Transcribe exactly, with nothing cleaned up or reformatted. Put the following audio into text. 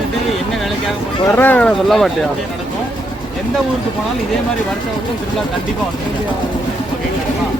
என்ன வேலைக்காக போனீங்க? வர்றாங்க, நான் சொல்ல மாட்டியா? நடக்கும். எந்த ஊருக்கு போனாலும் இதே மாதிரி வருஷம் வருஷம் திருவிழா கண்டிப்பாக வந்துருங்க, ஓகேங்களா?